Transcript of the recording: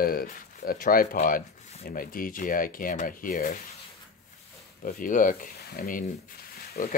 A tripod in my DJI camera here. But if you look, I mean, look.